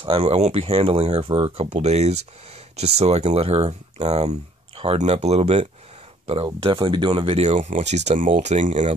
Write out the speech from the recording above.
I won't be handling her for a couple days, just so I can let her harden up a little bit. But I'll definitely be doing a video once she's done molting, and I'll